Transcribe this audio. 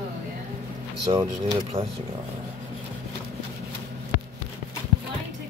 Oh, yeah. So just leave the plastic on. Why don't you take